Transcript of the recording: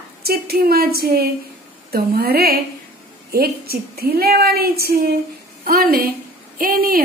ચિઠ્ઠીમાં છે. તમારે એક ચિઠ્ઠી લેવાની છે અને એની